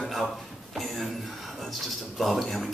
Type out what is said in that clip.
Out in, it's just above.